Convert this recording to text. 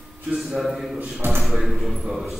Wszyscy radni otrzymali projekt początkowy.